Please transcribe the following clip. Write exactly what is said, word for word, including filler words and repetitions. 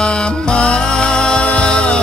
Mama.